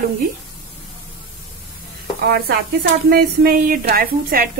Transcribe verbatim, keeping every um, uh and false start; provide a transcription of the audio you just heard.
लूंगी और साथ के साथ मैं इसमें ये dry fruits add.